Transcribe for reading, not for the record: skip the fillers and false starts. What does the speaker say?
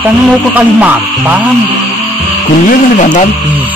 Katanya mau ke Kalimantan. Gurunya Kalimantan?